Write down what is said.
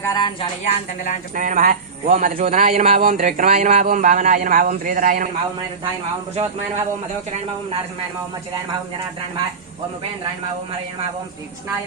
శాలయాన్ తండిలాన్ కృష్ణాయ నమః. ఓం మధుసూదనాయ నమః. ఓం త్రివిక్రమాయ నమః. ఓం వామనాయ నమః. ఓం శ్రీధరాయ నమః. ఓం అనిరుద్ధాయ నమః. ఓం పురుషోత్తమాయ నమః. ఓం మధోక్షరాయ నమః. ఓం నారసింహాయ నమః. ఓం అచ్యుతాయ నమః. ఓం జనార్దనాయ నమః. ఓం ఉపేంద్రాయ నమః. ఓం హరయ నమః. ఓం శ్రీకృష్ణాయ.